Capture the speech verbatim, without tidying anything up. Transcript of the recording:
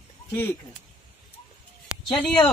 ठीक है, चलिए।